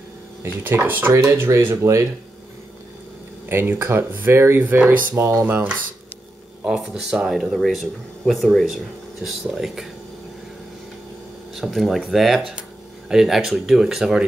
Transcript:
Is you take a straight edge razor blade and you cut very, very small amounts off of the side of the razor with the razor, just like something like that. I didn't actually do it because I've already